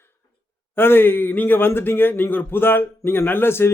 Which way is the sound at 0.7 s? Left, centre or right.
Left.